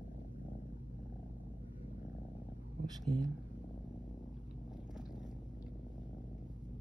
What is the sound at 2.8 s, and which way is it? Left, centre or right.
Speech, centre.